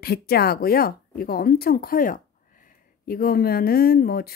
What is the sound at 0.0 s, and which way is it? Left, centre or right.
Speech, left.